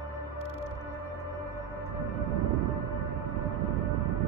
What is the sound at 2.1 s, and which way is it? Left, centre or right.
Music, right.